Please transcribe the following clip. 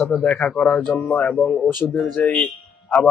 সাথে দেখা করার জন্য এবং ওষুধের যেই।